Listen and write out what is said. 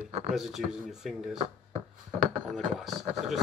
residues in your fingers on the glass. So just